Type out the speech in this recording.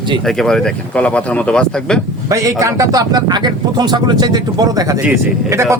একেবারে দেখেন কলা পাতার মতো বাস থাকবে। ভাই, এই কানটা তো আপনার আগের প্রথম ছাগলের চাইতে একটু বড় দেখা যায়। জি। এটা কত?